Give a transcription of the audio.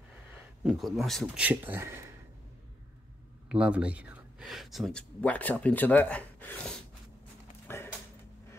We've got a nice little chip there. Lovely. Something's whacked up into that.